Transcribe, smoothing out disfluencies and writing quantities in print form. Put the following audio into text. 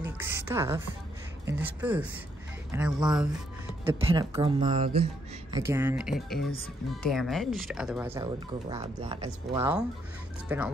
Unique stuff in this booth. And I love the Pinup Girl mug. Again, it is damaged. Otherwise, I would grab that as well. It's been a